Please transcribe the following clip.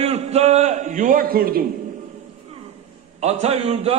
Yurtta yuva kurdum. Atayurda.